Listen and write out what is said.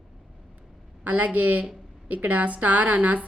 అలాగే ఇక్కడ స్టార్ అనాస.